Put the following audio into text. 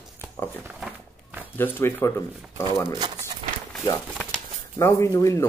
Okay, just wait for 2 minutes, 1 minute. Yeah, now we will know.